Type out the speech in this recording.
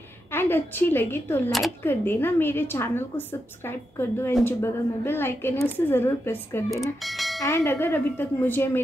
And अच्छी लगी तो लाइक कर देना, मेरे चैनल को सब्सक्राइब कर दो एंड जो बगल में बेल आइकन है उसे ज़रूर प्रेस कर देना। एंड अगर अभी तक मुझे मेरे